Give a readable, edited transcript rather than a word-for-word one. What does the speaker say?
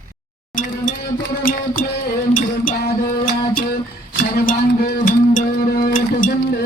सर्वांगे सुंदर.